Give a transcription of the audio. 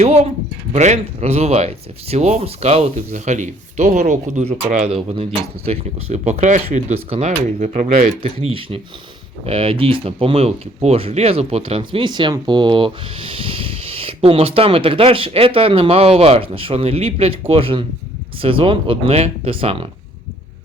Цілому бренд розвивається. В цілому скаути взагалі того року дуже порадили, вони дійсно техніку свою покращують, досконалюють, виправляють технічні дійсно помилки по железу, по трансмісіям, по мостам і так далі. Це немаловажно, що не ліплять кожен сезон одне те саме.